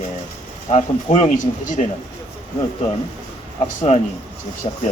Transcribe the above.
장학금 고용이 지금 해지되는 그런 어떤 악순환이 지금 시작되었.